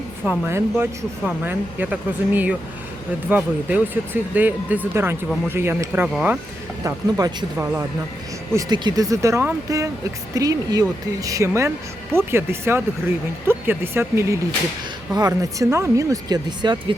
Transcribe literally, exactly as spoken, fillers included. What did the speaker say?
Фамен бачу, Фамен. Я так розумію, два види ось оцих де- дезодорантів, а може, я не права. Так, ну бачу два, ладно. Ось такі дезодоранти, Екстрім і от ще Мен по п'ятдесят гривень. Тут п'ятдесят мілілітрів. Гарна ціна, мінус п'ятдесят відсотків.